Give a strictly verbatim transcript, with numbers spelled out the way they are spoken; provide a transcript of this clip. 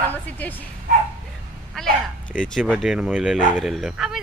Situation അല്ലേടാ? ഏച്ചി പട്ടിയാണ് മൊയിലാളി ഇവരെല്ലാം. അപ്പൊ.